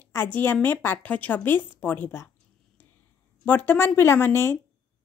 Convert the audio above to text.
ଆଜି ଆମେ ପାଠ 26 ପଢ଼ିବା। ବର୍ତ୍ତମାନ ପିଲାମାନେ,